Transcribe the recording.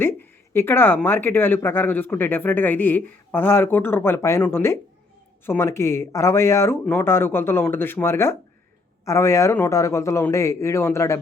ఇక్కడ market value ప్రకారంగా చూసుకుంటే డెఫినెట్గా ఇది 16 కోట్ల రూపాయల పైన ఉంటుంది. సో మనకి 66 106 కొలతలో ఉంటుంది. సుమారుగా 66 106 కొలతలో ఉండే 770.